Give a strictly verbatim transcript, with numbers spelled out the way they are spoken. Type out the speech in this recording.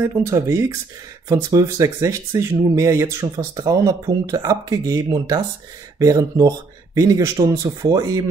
Unterwegs, von zwölftausendsechshundertsechzig nunmehr jetzt schon fast dreihundert Punkte abgegeben und das während noch wenige Stunden zuvor eben